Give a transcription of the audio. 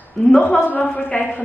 Nogmaals bedankt voor het kijken van